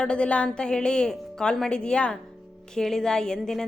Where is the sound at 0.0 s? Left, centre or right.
Centre.